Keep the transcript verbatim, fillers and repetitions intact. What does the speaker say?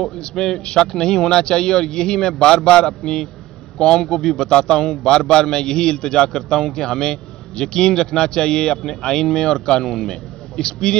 इसमें शक नहीं होना चाहिए और यही मैं बार बार अपनी कौम को भी बताता हूँ, बार बार मैं यही इल्तिजा करता हूँ कि हमें यकीन रखना चाहिए अपने आइन में और कानून में। एक्सपीरियंस।